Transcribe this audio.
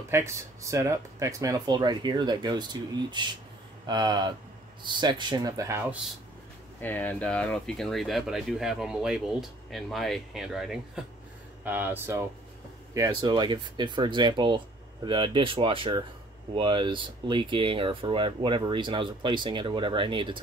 PEX setup, PEX manifold right here that goes to each section of the house. And I don't know if you can read that, but I do have them labeled in my handwriting. So like if for example the dishwasher was leaking, or for whatever reason I was replacing it or whatever, I needed to